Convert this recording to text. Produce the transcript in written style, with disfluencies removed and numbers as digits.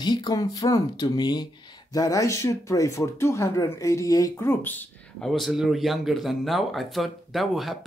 He confirmed to me that I should pray for 288 groups. I was a little younger than now. I thought that will happen.